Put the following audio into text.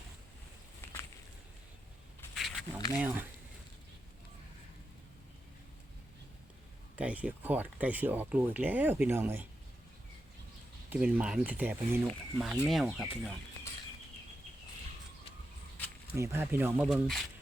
น้องแมว ใกล้สิคลอดใกล้สิออกลูกอีกแล้วพี่น้องเอ้ย จะเป็นหมานแท้ๆพะยนุหมานแมวครับพี่น้อง นี่พาพี่น้องมาเบิง